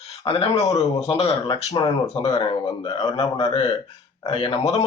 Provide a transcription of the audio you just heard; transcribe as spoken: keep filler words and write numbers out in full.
அந்த டைம்ல ஒரு சொந்தக்காரர் லக்ஷ்மணன் ஒரு சொந்தக்காரர் எனக்கு வந்தார். அவர் என்ன பண்ணாரு, என்னை முத.